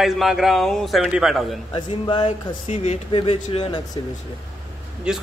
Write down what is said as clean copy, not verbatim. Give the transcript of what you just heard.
Price मांग रहा हूँ 75,000। अजीम भाई, खस्सी वेट पे बेच रहे हो, नग से बेच रहे हो? जिसको।